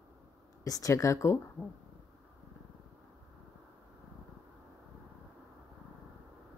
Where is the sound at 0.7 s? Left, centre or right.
Left.